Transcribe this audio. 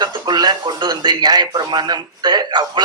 சட்டத்துக்குள்ள கொண்டு வந்து நியாயப்பிரமாணத்தை அவ்வளவு.